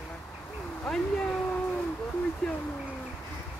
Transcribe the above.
Annem kocaman.